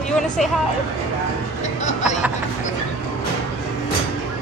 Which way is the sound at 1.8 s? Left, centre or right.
Left.